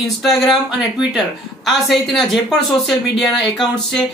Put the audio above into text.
Instagram અને Twitter, આ સહિતના જે પણ સોશિયલ મીડિયાના એકાઉન્ટ્સ છે.